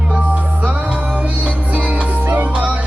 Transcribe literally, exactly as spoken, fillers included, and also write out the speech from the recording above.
Писав і ці слова.